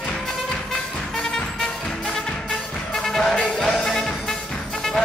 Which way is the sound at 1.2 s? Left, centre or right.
Centre.